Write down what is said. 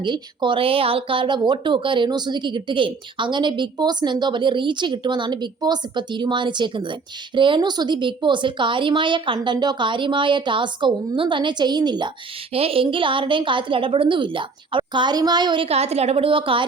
കുറേ ആൾക്കാരുടെ വോട്ടുമൊക്കെ രേണു സുധിക്ക് കിട്ടുകയും അങ്ങനെ ബിഗ് ബോസിന് എന്തോ വലിയ റീച്ച് കിട്ടുമെന്നാണ് ബിഗ് ബോസ് ഇപ്പോൾ തീരുമാനിച്ചേക്കുന്നത്. രേണു സുധി ബിഗ് ബോസിൽ കാര്യമായ കണ്ടന്റോ കാര്യമായ ടാസ്കോ ഒന്നും തന്നെ ചെയ്യുന്നില്ല. എങ്കിൽ ആരുടെയും കാര്യത്തിൽ ഇടപെടുന്നുമില്ല. കാര്യമായ ഒരു കാര്യത്തിൽ ഇടപെടുകയോ.